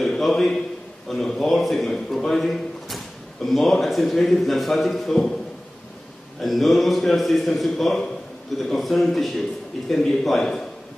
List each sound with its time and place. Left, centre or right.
0.0 s a man's voice: centre
6.4 s a man's voice: centre